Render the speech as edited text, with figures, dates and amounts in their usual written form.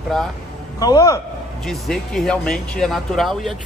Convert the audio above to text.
Pra Cauã! Dizer que realmente é natural e é.